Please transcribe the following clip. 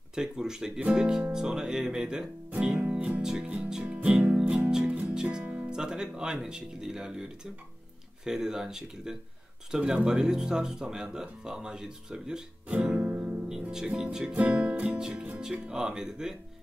Tek vuruşta girdik. Sonra EM'de in, in, çık, in, çık, in, in, çık, in, çık. Zaten hep aynı şekilde ilerliyor ritim. F'de de aynı şekilde. Tutabilen bareli tutar, tutamayan da fa majedi tutabilir. İn, in, çık, in, çık, in, in, çık, in, çık. AM'de de.